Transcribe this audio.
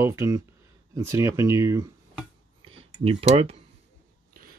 In setting up a new probe.